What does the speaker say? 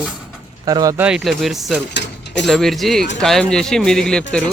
తర్వాత ఇట్లా పెరుస్తారు, ఇట్లా పెరిచి ఖాయం చేసి మీదికి లేపుతారు.